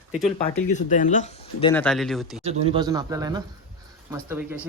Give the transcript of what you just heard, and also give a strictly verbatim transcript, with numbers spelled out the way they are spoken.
त्याच्यावर पाटीलकी सुद्धा यांना देण्यात आलेली होती. दोन्ही बाजून आपल्याला आहे ना मस्तपैकी अशी.